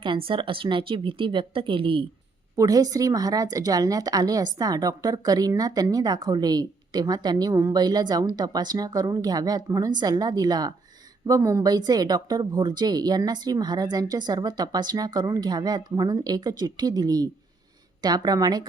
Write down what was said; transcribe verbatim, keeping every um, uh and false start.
Cancer असण्याची भीती व्यक्त केली. पुढे श्री महाराज जालन्यात आले असता डॉक्टर करींना त्यांनी दाखवले. तेव्हा त्यांनी मुंबईला जाऊन तपासण्या करून घ्याव्यात म्हणून सल्ला दिला व मुंबईचे डॉक्टर भोर्जे यांना श्री महाराजांच्या सर्व तपासण्या करून घ्याव्यात म्हणून एक चिठ्ठी दिली. त्याप्रमाणे.